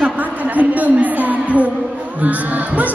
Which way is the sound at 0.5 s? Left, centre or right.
Right.